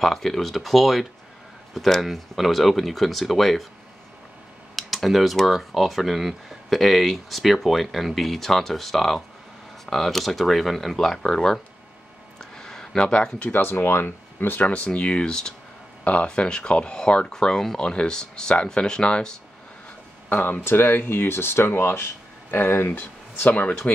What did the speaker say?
Pocket, it was deployed, but then when it was open you couldn't see the wave. And those were offered in the A Spearpoint and B Tonto style, just like the Raven and Blackbird were. Now back in 2001, Mr. Emerson used a finish called Hard Chrome on his satin finish knives. Today he uses Stonewash and somewhere in between.